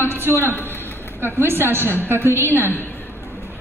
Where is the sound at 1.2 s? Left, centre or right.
Right.